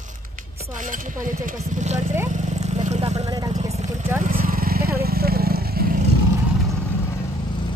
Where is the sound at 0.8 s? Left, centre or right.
Right.